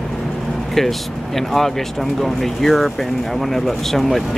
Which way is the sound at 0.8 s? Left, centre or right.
Centre.